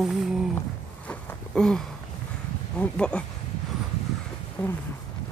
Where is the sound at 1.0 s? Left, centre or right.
Centre.